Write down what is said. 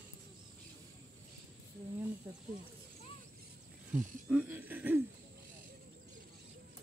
ཉོ་ན་ཛར་ཏི་ཡ།